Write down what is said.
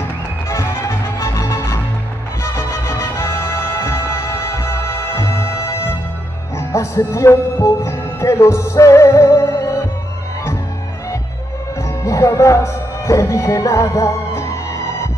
Hace tiempo que lo sé y jamás te dije nada.